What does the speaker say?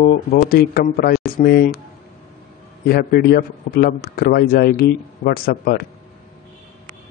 बहुत ही कम प्राइस में यह PDF उपलब्ध करवाई जाएगी व्हाट्सएप पर।